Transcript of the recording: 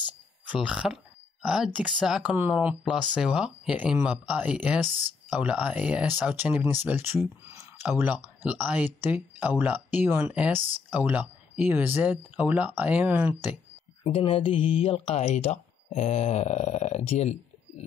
في الآخر. عاد ديك الساعة كنرومبلاسيوها يا اما ب AIS أو لا AIS عاوتاني بالنسبة ل tu، أو لا ال AIT أو لا IONS أو لا IEZ أو لا IENT. إذا هذه هي القاعدة ديال.